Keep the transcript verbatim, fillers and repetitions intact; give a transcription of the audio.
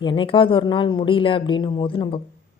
என்றைக்காவது ஒரு நாள் முடியல அப்படின்னும் போது நம்ம.